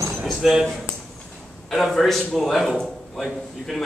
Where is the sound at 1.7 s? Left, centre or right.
Centre.